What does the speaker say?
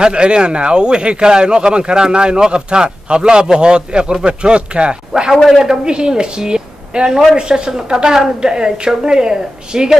Mahad celinaynaa oo wixii kale ay noo qaban karaanna ay noo qabtaan hablaha Bahood ee qurbajoodka. Waxa weeye gabdhihiina siiyey ee noo dhisay sanqadahan joognay ee siiga.